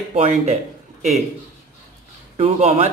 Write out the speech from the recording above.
एक पॉइंट है ए 2,